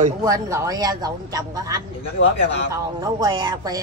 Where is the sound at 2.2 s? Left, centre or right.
Left.